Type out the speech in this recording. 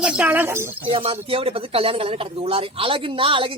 அழகன். ஏமா அந்த தேவடைய பத்தி கல்யாணம் கல்யாணம் கிடக்குது உள்ளாரு. அழகுன்னா அழகு.